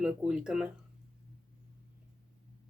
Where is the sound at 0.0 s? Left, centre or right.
Centre.